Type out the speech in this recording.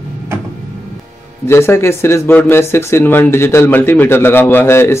जैसा कि इस सीरीज बोर्ड में 6 in 1 digital multimeter लगा हुआ है, इस